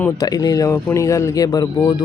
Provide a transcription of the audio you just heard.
ಇಲ್ಲಿ ಕುಣಿಗಲ್ಗೆ ಬರ್ಬೋದು.